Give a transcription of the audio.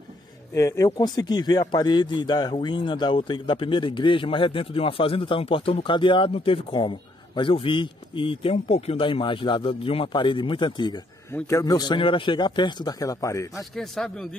Eu consegui ver a parede da ruína da primeira igreja, mas é dentro de uma fazenda, está no portão do cadeado, não teve como. Mas eu vi e tem um pouquinho da imagem lá de uma parede muito antiga. Muito antiga, meu sonho era chegar perto daquela parede. Mas quem sabe um dia.